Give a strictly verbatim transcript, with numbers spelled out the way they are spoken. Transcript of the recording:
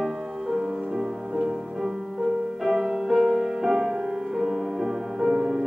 (no speech)